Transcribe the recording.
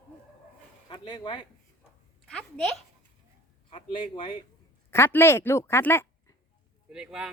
คัดเลขไว้ คัดเด้ คัดเลขไว้ คัดเลขลูกคัดแล้ว เลขว่าง